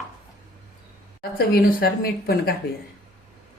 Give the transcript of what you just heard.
चवीनुसार मीठ पण घालूया.